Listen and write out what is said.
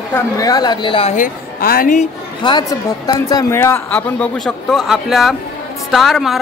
मोठा मेळा लागलेला आहे आणि हाच भक्तांचा मेळा आपण बघू शकतो आपल्या स्टार महाराष्ट्र.